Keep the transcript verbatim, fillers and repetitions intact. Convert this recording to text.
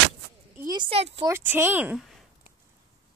You said fourteen.